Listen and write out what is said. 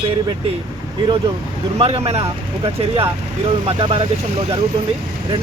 పేరు పెట్టి ఈరోజు దుర్మార్గమైన ఒక చర్య ఈరోజు మధ్య భారతదేశంలో జరుగుతుంది.